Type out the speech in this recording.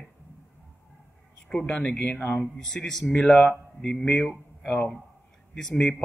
Scroll down again and you see this mailer, the mail, this mail.